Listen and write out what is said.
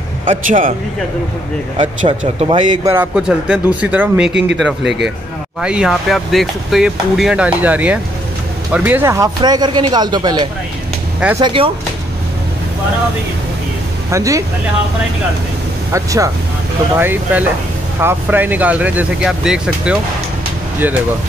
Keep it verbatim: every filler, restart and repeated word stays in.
अच्छा गीली चादर ऊपर देगा। अच्छा अच्छा, तो भाई एक बार आपको चलते हैं दूसरी तरफ मेकिंग की तरफ लेके। भाई यहाँ पे आप देख सकते हो ये पूड़ियाँ डाली जा रही हैं, और भी ऐसे हाफ फ्राई करके निकालते हो पहले, ऐसा क्यों? दोबारा अभी होती है, हाँ जी, पहले हाफ फ्राई निकालते हैं। अच्छा, तो भाई पहले हाफ फ्राई निकाल रहे हैं, जैसे कि आप देख सकते हो, ये देखो।